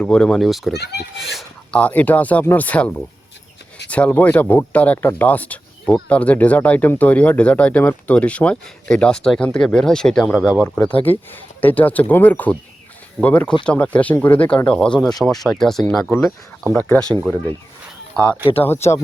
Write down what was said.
পরিমাণ ইউজ করে থাকি। আর এটা আছে আপনার স্যালভো। স্যালভো এটা ভুট্টার একটা ডাস্ট, ভুট্টার যে ডেজার্ট আইটেম তৈরি হয়, ডেজার্ট আইটেমের তৈরির সময় এই ডাস্টটা এখান থেকে বের হয়, সেটা আমরা ব্যবহার করে থাকি। এটা হচ্ছে গমের খুদ। গমের খুদটা আমরা ক্র্যাশিং করে দিই, কারণ এটা হজমের সমস্যা হয়, ক্র্যাশিং না করলে আমরা ক্র্যাশিং করে দিই। আর এটা হচ্ছে।